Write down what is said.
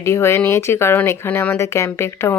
Ready হয়ে নিয়েছি, কারণ এখানে আমাদের ক্যাম্পে একটা।